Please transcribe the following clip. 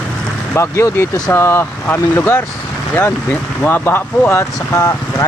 Bagyo dito sa aming lugar. Ayan, bumabaha po at saka grabe.